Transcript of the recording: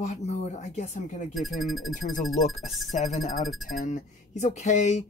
Robot mode, I guess I'm gonna give him, in terms of look, a 7 out of 10. He's okay.